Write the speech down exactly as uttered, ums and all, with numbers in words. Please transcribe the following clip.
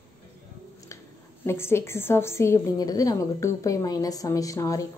Next excess of C அப்படிங்கிறது நமக்கு two pi minus summation r.